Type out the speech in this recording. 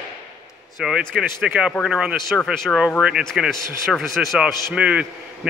So it's gonna stick up. We're gonna run the surfacer over it, and it's gonna surface this off smooth.